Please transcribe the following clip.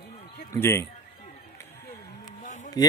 जी। ये।